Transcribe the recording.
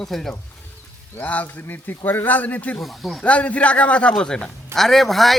রাজনীতি করে, রাজনীতির আগা মাথা বোঝে না। আরে ভাই।